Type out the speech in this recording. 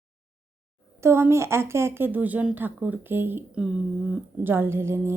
তো আমি একে একে দুজন ঠাকুরকেই জল ঢেলে নিয়ে।